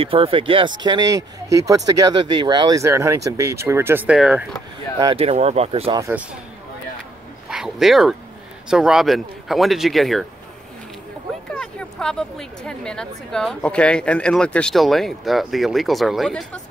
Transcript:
Perfect. Yes, Kenny, he puts together the rallies there in Huntington Beach. We were just there, Dana Rohrabacher's office. Wow, they are. So, Robin, when did you get here? We got here probably 10 minutes ago. Okay, and look, they're still late. The illegals are late. Well, they're supposed to